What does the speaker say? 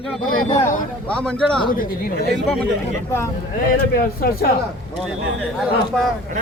ಬಾ ಮಂಜಣ್ಣ.